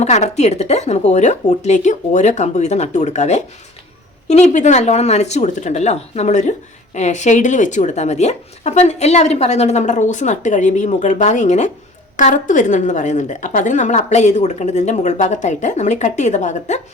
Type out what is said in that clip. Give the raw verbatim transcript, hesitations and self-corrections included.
നമുക്ക് അടർത്തിയെടുത്തിട്ട് നമുക്ക് ഓരോ പോട്ടിലേക്ക് ഓരോ കമ്പ് വീതം നട്ടു കൊടുക്കാവേ. ഇനിയിപ്പോൾ ഇത് നല്ലോണം നനച്ചു കൊടുത്തിട്ടുണ്ടല്ലോ, നമ്മളൊരു ഷെയ്ഡിൽ വെച്ച് കൊടുത്താൽ മതിയേ. അപ്പം എല്ലാവരും പറയുന്നുണ്ട് നമ്മുടെ റോസ് നട്ട് കഴിയുമ്പോൾ ഈ മുകൾ ഭാഗം ഇങ്ങനെ കറുത്ത് വരുന്നുണ്ടെന്ന് പറയുന്നുണ്ട്. അപ്പോൾ അതിന് നമ്മൾ അപ്ലൈ ചെയ്ത് കൊടുക്കേണ്ടത് ഇതിന്റെ മുകൾ ഭാഗത്തായിട്ട് നമ്മൾ ഈ കട്ട് ചെയ്ത ഭാഗത്ത്.